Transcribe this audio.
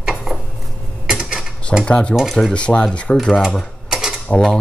Sometimes you want to just slide your screwdriver along.